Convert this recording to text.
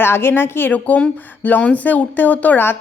আগে নাকি এরকম লঞ্চে উঠতে হতো রাত।